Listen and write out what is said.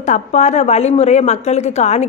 தப்பான வழிமுறையை மக்களுக்கு.